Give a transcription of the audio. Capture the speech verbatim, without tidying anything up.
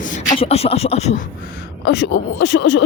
আসো আসো আসো আসো আসো বাবু, আসো আসো।